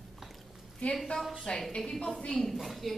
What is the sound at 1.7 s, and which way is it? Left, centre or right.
Speech, left.